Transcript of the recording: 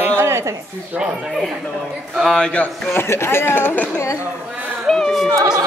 Oh, no, it's okay. I got. I know. Yeah.